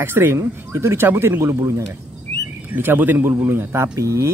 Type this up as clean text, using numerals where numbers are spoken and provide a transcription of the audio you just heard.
Ekstrim itu dicabutin bulu-bulunya guys. Dicabutin bulu-bulunya. Tapi